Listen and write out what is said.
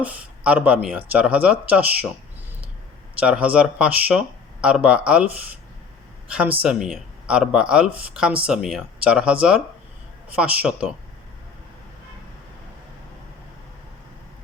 আরবামিয়া, 4400। 4500, আরবা আলফ খামসামিয়া, আরবা আলফ খামসামিয়া, 4500।